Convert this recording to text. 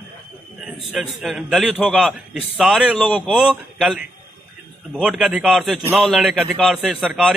दलित होगा, इस सारे लोगों को कल वोट के अधिकार से, चुनाव लड़ने के अधिकार से, सरकारी।